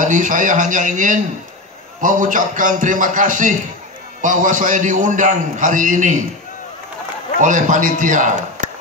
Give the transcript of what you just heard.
Jadi saya hanya ingin mengucapkan terima kasih bahwa saya diundang hari ini oleh panitia.